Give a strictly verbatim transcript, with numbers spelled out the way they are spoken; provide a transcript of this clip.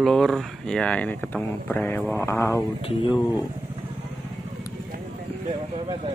Lur, ya ini ketemu Brewog Audio.